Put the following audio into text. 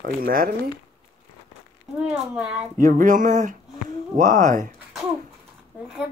Are you mad at me? Real mad. You're real mad? Why? Because